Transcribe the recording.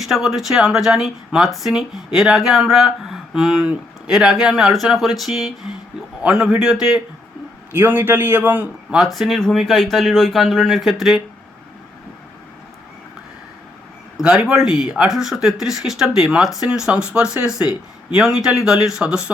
করেছে আমরা জানি মাতসিনি। এর আগে আমি আলোচনা করেছি অন্য ভিডিওতে ইয়ং ইটালি এবং মাতসিনির ভূমিকা ইতালির ঐক্য আন্দোলনের ক্ষেত্রে। গারিবল্ডি 1833 খ্রিস্টাব্দে মাতসিনির সংস্পর্শে এসে ইয়ং ইটালি দলের সদস্য।